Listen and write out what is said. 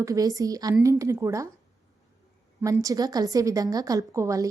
వేసి అన్నింటిని కూడా మంచిగా కలిసే విధంగా కలుపుకోవాలి.